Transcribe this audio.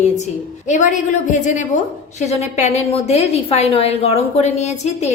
নিয়েছি। এবার এগুলো ভেজে নেব। সেজন্য প্যানের মধ্যে রিফাইন অয়েল গরম করে নিয়েছি। তেল।